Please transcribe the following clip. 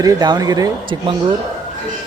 Davanagere, Chikkamagaluru.